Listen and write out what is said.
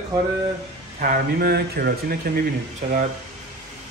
کار ترمیم کراتینه که می‌بینید چقدر.